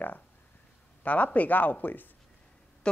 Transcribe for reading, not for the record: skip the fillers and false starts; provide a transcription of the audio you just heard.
Estaba pegado, pues.